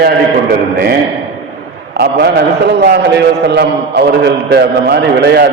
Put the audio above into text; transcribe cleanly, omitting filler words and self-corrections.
விளையாடி கொண்டிருந்தேன். அப்ப நபி ஸல்லல்லாஹு அலைஹி வஸல்லம் அவர்கள்ட்ட அந்த மாதிரி விளையாடி.